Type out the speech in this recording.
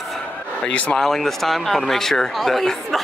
Are you smiling this time? I want to make sure that...